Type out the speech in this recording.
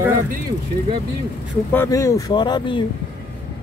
Chora Bill, chega Bill. Chupa Bill, chora Bill.